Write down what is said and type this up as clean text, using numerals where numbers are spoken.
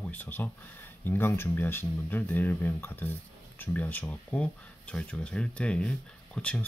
있어서 인강 준비하시는 분들 내일 배움 카드 준비하셔갖고 저희 쪽에서 1대1 코칭.